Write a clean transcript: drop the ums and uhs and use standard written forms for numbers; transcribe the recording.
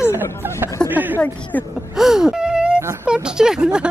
Thank you. Patrzcie.